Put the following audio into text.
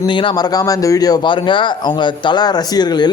இருந்தீங்கன்னா மறக்காமல் இந்த வீடியோவை பாருங்கள். அவங்க தலை ரசிகர்கள்.